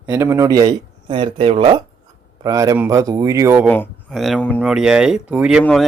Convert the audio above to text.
അതിന്റെ മുന്നോടിയായി നേരത്തെയുള്ള പ്രാരംഭ തൂര്യോപമം. അതിന് മുന്നോടിയായി തൂര്യം എന്ന് പറഞ്ഞാൽ